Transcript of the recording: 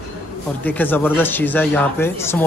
और देखें ज़बरदस्त चीज़ है यहाँ पे।